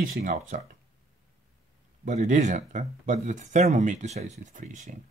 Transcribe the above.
Freezing outside. But it isn't. Huh? But the thermometer says it's freezing.